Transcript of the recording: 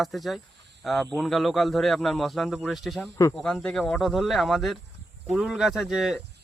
আসতে চাই, বনগাঁ লোকাল ধরে আপনার মসলন্দপুর স্টেশন, ওখান থেকে অটো ধরলে আমাদের কুড়ুলগাছা যে